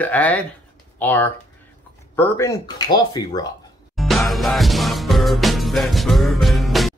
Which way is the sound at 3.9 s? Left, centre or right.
Centre.